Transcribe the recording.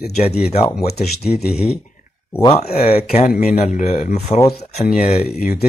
جديدة وتجديده، وكان من المفروض أن.